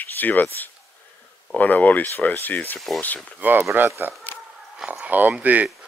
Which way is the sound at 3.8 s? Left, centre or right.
Right.